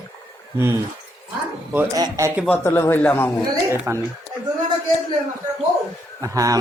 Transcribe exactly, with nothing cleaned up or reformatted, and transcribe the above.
হুম, ও এ- একই বোতলে ভরলাম মামু এই পানি। হ্যাঁ।